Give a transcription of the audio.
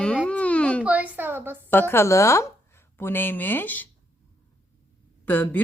Evet. Bu polis arabası. Bakalım. Bu neymiş? Bir